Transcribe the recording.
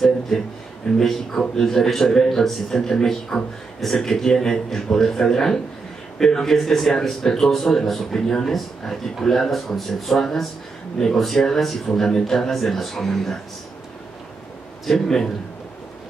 En México, el derecho de veto existente en México es el que tiene el poder federal, pero que este sea respetuoso de las opiniones articuladas, consensuadas, negociadas y fundamentadas de las comunidades. ¿Sí? Venga.